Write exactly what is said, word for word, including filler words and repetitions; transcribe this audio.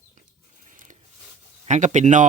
หังก็เป็นนอ